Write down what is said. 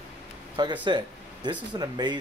So like I said, this is an amazing